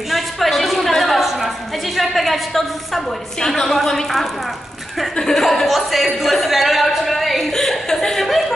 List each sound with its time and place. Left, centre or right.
0.1 s a sound: centre
2.0 s a woman's voice: centre
5.1 s speech: centre
5.4 s speech: centre